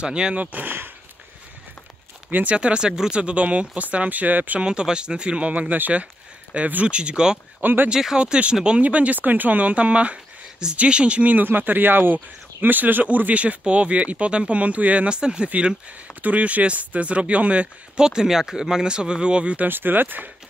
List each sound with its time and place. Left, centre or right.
0.0 s speech: right
0.4 s speech: right
2.5 s speech: right
4.6 s speech: right
5.5 s speech: right
7.6 s speech: right
7.9 s speech: centre
8.2 s speech: right
11.3 s speech: right
15.0 s speech: right
16.2 s speech: right
18.0 s speech: centre; by 19.6 s right
19.7 s speech: right